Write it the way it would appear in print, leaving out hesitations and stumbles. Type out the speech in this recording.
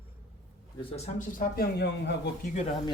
그래서 34평형하고 비교를 하면.